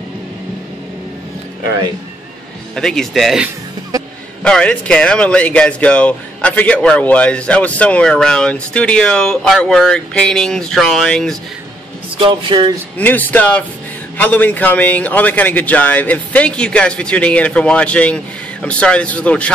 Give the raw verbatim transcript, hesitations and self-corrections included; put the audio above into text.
Alright. I think he's dead. Alright, it's Ken. I'm gonna let you guys go. I forget where I was. I was somewhere around studio, artwork, paintings, drawings, sculptures, new stuff, Halloween coming, all that kind of good jive. And thank you guys for tuning in and for watching. I'm sorry this was a little choppy.